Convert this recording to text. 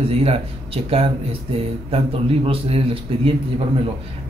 De ir a checar tantos libros, leer el expediente, llevármelo.